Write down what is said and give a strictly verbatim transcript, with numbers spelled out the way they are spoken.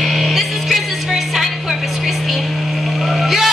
This is Chris's first time in Corpus Christi. Yeah!